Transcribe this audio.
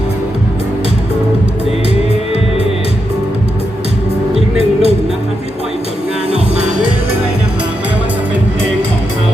นี่ อีกหนึ่งหนุ่มนะคะที่ปล่อยผลงานออกมาเรื่อยๆนะคะ ไม่ว่าจะเป็นเพลงของเขา